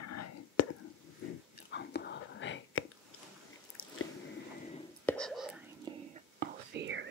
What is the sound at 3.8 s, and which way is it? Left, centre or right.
Biting, left.